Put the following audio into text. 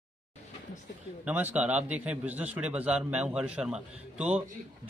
नमस्कार, आप देख रहे हैं बिजनेस टुडे बाजार, मैं हूं हर्ष शर्मा। तो।